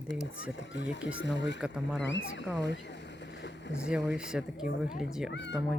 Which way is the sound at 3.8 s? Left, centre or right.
Centre.